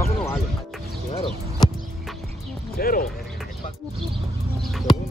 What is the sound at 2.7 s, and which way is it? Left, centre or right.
Speech, left.